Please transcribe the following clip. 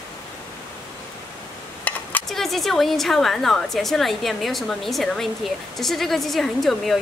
这个机器我已经拆完了，检修了一遍，没有什么明显的问题，只是这个机器很久没有。